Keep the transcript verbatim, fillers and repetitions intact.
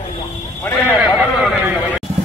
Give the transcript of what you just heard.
மணியண்ணே, பகல்.